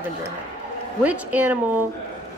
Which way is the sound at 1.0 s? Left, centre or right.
Centre.